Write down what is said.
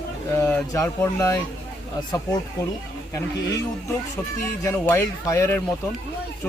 যার পর নয় সাপোর্ট করুক, কেন কি এই উদ্যোগ সত্যি যেন ওয়াইল্ড ফায়ারের মতন।